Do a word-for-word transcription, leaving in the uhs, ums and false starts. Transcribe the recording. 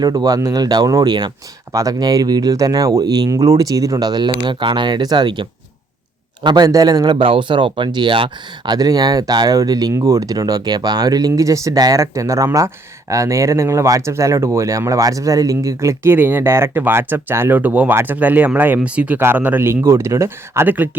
പോകാൻ നിങ്ങൾ ഡൗൺലോഡ് ചെയ്യണം. അപ്പോൾ അതൊക്കെ ഞാൻ ഈ ഒരു വീഡിയോയിൽ തന്നെ ഇൻക്ലൂഡ് ചെയ്തിട്ടുണ്ട്. അതെല്ലാം നിങ്ങൾക്ക് കാണാനായിട്ട് സാധിക്കും. അപ്പോൾ എന്തായാലും നിങ്ങൾ ബ്രൗസർ ഓപ്പൺ ചെയ്യുക. അതിൽ ഞാൻ താഴെ ഒരു ലിങ്ക് കൊടുത്തിട്ടുണ്ട്. ഓക്കെ, അപ്പോൾ ആ ഒരു link just direct എന്ന് പറഞ്ഞാൽ നമ്മളെ നേരെ നിങ്ങൾ വാട്സപ്പ് ചാനലിലോട്ട് പോകില്ലേ, നമ്മൾ WhatsApp channel link click ചെയ്ത് കഴിഞ്ഞാൽ ഡയറക്റ്റ് വാട്സപ്പ് ചാനലിലോട്ട് പോകും. വാട്സപ്പ് ചാനലിൽ നമ്മളെ M C Q car എന്നൊരു ലിങ്ക് കൊടുത്തിട്ടുണ്ട്. അത് ക്ലിക്ക്.